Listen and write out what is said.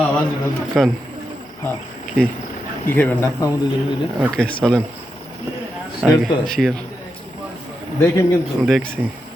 কোন? হ্যাঁ। কি? কি খাবেন? নাস্তা আমাদের জন্য। ওকে, চলেন। Sure তো? শিওর। দেখেন কিন্তু। দেখছি।